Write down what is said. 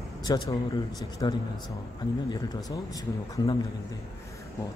지하철을 이제 기다리면서, 아니면 예를 들어서 지금 강남역인데 뭐.